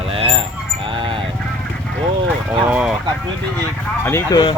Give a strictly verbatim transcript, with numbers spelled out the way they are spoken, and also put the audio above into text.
แล้วไป โอ้ โอ้ กลับคืนไปอีก อันนี้คือ